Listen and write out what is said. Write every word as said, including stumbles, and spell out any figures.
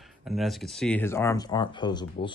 And as you can see, his arms aren't posable.